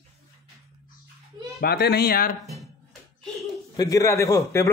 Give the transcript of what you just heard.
बातें नहीं यार, फिर गिर रहा देखो टेबल।